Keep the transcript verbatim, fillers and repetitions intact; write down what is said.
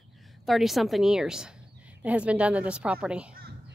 thirty something years that has been done to this property.